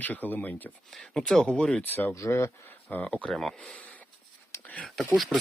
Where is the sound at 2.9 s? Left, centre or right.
Left.